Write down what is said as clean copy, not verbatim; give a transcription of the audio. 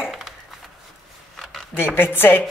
Dei pezzetti.